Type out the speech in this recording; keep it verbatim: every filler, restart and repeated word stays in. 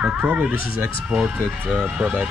But probably this is exported uh, product.